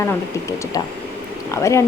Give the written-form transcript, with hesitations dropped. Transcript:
അവിടെ ടിക്കറ്റ് കേട്ടോ. അവർ.